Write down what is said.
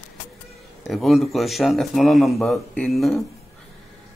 According to question, a smaller number in.